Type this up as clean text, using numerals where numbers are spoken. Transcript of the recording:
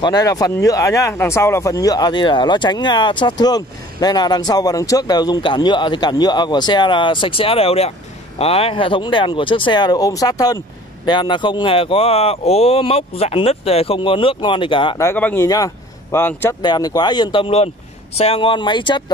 Còn đây là phần nhựa nhá, đằng sau là phần nhựa thì để nó tránh sát thương. Đây là đằng sau và đằng trước đều dùng cản nhựa, thì cản nhựa của xe là sạch sẽ đều đẹp. Đấy, hệ thống đèn của chiếc xe đều ôm sát thân. Đèn là không hề có ố mốc, rạn nứt, không có nước non gì cả. Đấy các bác nhìn nhá. Vâng, chất đèn thì quá yên tâm luôn. Xe ngon, máy chất.